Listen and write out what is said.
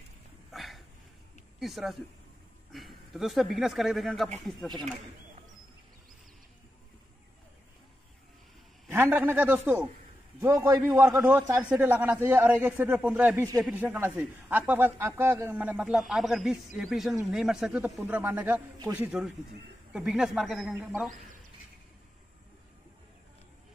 इस तरह से। तो दोस्तों बिगनर्स करके देखेंगे आपको किस तरह से करना चाहिए। ध्यान रखने का दोस्तों, जो कोई भी वर्कआउट हो 4 सेट लगाना चाहिए और एक एक सेट में 15 या 20 रेपिटेशन करना चाहिए। आपका पास आपका मतलब आप अगर 20 रेपिटेशन नहीं मार सकते तो 15 मारने का कोशिश जरूर कीजिए। तो बिगनर्स मार के देखेंगे, मारो।